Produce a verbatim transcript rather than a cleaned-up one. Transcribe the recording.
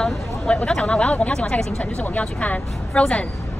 我我刚讲了吗？我要我们要前往下一个行程，就是我们要去看 Frozen。